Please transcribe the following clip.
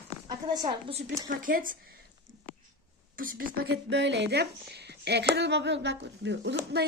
Arkadaşlar, bu sürpriz paket böyleydi. Kanalıma abone olmayı unutmayın.